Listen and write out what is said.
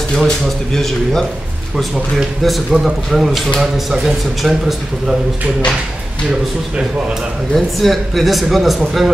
Ovisnosti Bježi VR, koju smo prije 10 godina pokrenuli u suradnji sa agencijom Čemprest i pozdravljam gospodina Jura Bosuske agencije. Prije 10 godina smo krenuli.